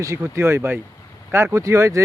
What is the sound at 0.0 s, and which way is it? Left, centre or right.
Speech, right.